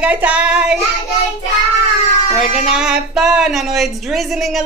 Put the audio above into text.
Tagaytay! We're gonna have fun. I know it's drizzling a